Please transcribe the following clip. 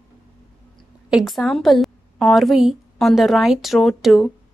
Example, are we on the right road to?